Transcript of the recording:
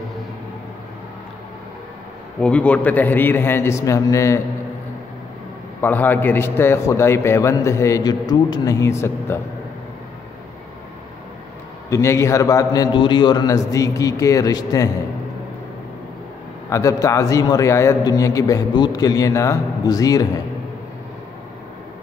वो भी बोर्ड पे तहरीर हैं जिसमें हमने पढ़ा कि रिश्ता खुदाई पैवंद है जो टूट नहीं सकता। दुनिया की हर बात में दूरी और नज़दीकी के रिश्ते हैं। अदब, ताज़ीम और रियायत दुनिया की बहबूद के लिए नागुज़ीर हैं।